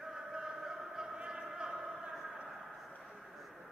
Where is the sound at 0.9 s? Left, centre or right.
Centre.